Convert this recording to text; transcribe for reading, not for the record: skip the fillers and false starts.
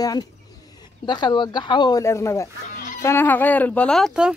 يعني دخل وجعها هو والارنبات. فأنا هغير البلاطه.